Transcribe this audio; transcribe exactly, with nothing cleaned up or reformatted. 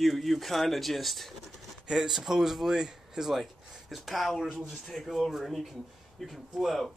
You, you kind of just, supposedly, his like, his powers will just take over and you can, you can float.